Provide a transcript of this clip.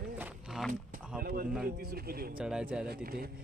हा हा पूर्ण चढायचा आहे आता तिथे.